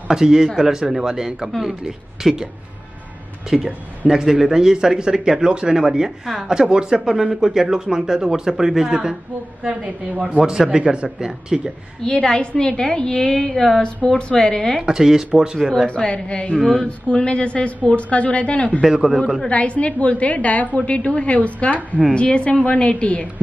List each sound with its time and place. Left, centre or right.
0.1 s speech: centre
3.4 s speech: centre
9.7 s a woman's voice: right
10.4 s a woman's voice: centre
12.1 s a woman's voice: left
14.8 s speech: centre
15.9 s a woman's voice: left
18.8 s speech: centre
19.5 s a woman's voice: left